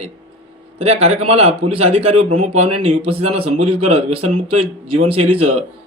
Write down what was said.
तर या कार्यक्रमाला पोलीस अधिकारी व प्रमुख पाहुण्यांनी उपस्थितांना संबोधित करत व्यसनमुक्त जीवनशैलीचं.